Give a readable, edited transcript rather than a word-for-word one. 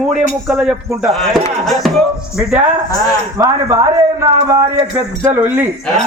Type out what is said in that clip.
మూడే ముక్కలు చెప్పుకుంటా బిడ్డ. వాని భార్య నా భార్య పెద్ద లొల్లి.